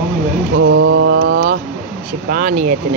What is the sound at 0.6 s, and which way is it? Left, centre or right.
Mantra, right.